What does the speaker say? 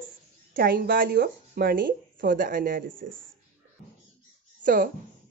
Time value of money for the analysis. So,